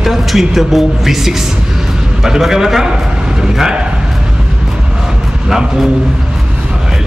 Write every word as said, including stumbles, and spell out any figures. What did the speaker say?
Twin turbo V enam. Pada bahagian belakang kita melihat lampu.